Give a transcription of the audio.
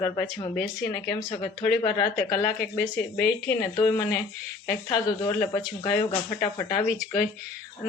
પછી હું બેસીને કેમ શકે થોડીક વાર રાતે કલાક એક બેઠીને તોય મને કંઈક થતું હતું, એટલે પછી હું ગાયો ગા ફટાફટ આવી જ ગઈ. અને